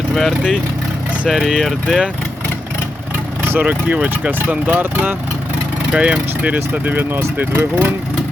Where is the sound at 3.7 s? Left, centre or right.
Right.